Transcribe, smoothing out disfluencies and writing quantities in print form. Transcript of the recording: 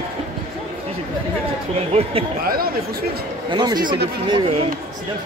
Si, j'ai pu filmer, vous êtes trop nombreux. Bah non, mais faut suivre. Non, mais j'essaie de filmer. C'est bien.